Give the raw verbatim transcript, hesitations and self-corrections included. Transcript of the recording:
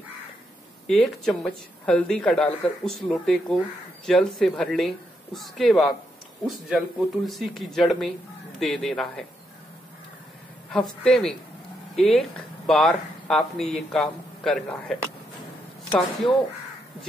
एक चम्मच हल्दी का डालकर उस लोटे को जल से भर लें। उसके बाद उस जल को तुलसी की जड़ में दे देना है। हफ्ते में एक बार आपने ये काम करना है। साथियों।